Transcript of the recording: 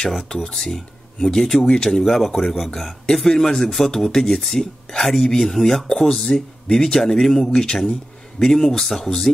Abatutsi mu gihe cy'ubwicanyi bwabakorerwaga. FPR imaze gufata ubutegetsi, hari ibintu yakoze bibi cyane birimo ubwicanyi, birimo ubusahuzi.